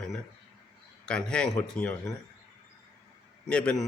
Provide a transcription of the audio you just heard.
เห็นไหม การแห้งหดเหี่ยวเห็นไหม เนี่ยเป็น